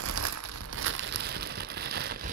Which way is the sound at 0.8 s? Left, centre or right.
Right.